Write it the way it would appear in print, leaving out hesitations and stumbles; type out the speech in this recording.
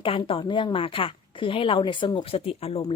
การต่อเนื่องมาค่ะ คือให้เราเนี่ยสงบสติอารมณ์